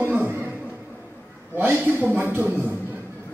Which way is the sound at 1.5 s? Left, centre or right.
Right.